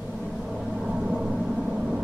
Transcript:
(no speech)